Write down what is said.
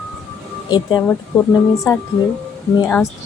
येत्या वटपौर्णिमेसाठी मी आज.